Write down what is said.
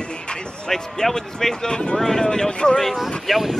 Like, y'all went to space though, for real though? Y'all went to space? Y'all went to